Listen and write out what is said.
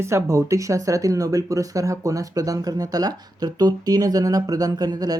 भौतिकशास्त्रातील Nobel पुरस्कार हा कोणास प्रदान करण्यात आला? तर तो तीन जणांना प्रदान करण्यात आला.